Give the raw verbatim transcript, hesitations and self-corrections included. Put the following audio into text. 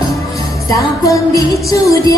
三分美注定。